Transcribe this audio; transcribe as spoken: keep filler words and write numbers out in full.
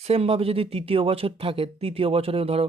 সেমভাবে যদি তৃতীয় বছর থাকে, তৃতীয় বছরেও ধরো।